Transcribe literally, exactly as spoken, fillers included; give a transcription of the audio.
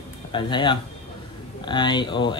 Bạn thấy không? i O